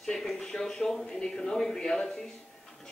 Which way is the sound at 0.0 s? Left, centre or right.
Centre.